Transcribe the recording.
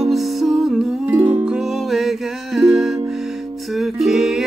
ぶその声が月。